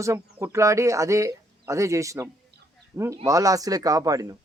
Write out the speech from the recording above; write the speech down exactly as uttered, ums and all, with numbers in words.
కోసం కొట్లాడి అదే అదే చేసినాం. ఉం? వాళ్ళ ఆస్తులే కాపాడినాం.